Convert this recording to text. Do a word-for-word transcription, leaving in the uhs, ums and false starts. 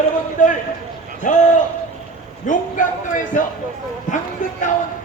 여러분들 저 용광로에서 방금 나온.